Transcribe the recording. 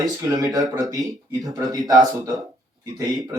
Kilometre प्रति, इथं प्रति तास होतं, इथेही.